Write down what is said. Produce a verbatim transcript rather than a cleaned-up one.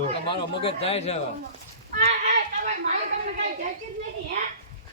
મારો મગજ જાય છે હવે. આ, આ, તમારી માઈ તમને કાંઈ કહેતી જ નહીં, હે?